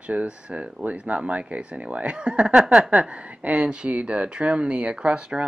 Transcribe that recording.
At least not in my case anyway. And she'd trim the crust around.